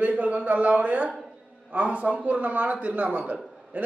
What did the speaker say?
இவைகள் வந்து அல்லாஹ்வுடைய சம்பூர்ணமான திருநாமங்கள்.